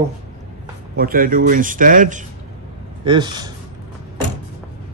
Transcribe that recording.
What I do instead is